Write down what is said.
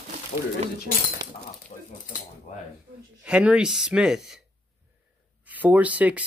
Oh, there is a chip. Ah, fuck, you step on my glass. Henry Smith, 4-6.